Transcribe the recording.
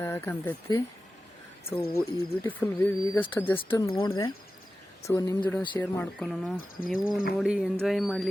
ಕಾಣ್ತೈತಿ. So ಈ beautiful view ಈಗಷ್ಟು just ನೋಡಿದೆ. So ನಿಮ್ಮ ಜೋಡಿ ಶೇರ್ ಮಾಡ್ಕೊನು, ನೀವು ನೋಡಿ ಎಂಜಾಯ್ ಮಾಡಲಿ.